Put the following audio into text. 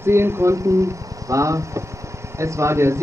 Sehen konnten, war, es war der